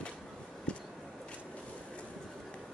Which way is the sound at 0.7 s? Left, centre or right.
Left.